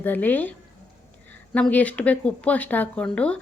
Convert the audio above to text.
ನಮಗೆ ಎಷ್ಟು ಬೇಕು ಉಪ್ಪು ಅಷ್ಟು ಹಾಕ್ಕೊಂಡು.